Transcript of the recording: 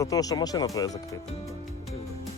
Того, що машина твоя закрита.